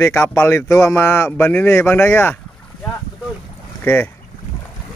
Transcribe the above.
Di kapal itu sama ban ini Bang Dang ya? Ya, betul. Oke.